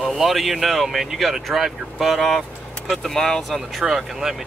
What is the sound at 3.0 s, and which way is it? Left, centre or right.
Speech, centre.